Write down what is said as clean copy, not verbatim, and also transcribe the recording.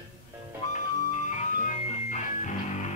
(no speech)